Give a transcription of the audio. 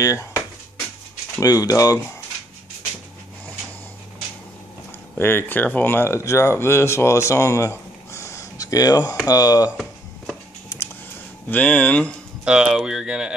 Here. Move, dog. Very careful not to drop this while it's on the scale. Then we are going to